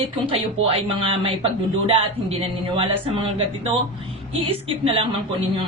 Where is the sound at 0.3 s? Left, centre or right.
Right.